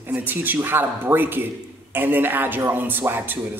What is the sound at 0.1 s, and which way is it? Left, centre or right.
A man's voice, right.